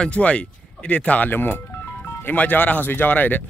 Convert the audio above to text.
Ncuwayi, i de taxalle mo. I ma Jawara hasu Jawara yi de.